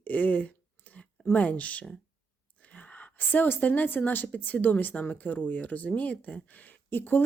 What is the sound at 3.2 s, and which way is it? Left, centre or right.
Speech, left.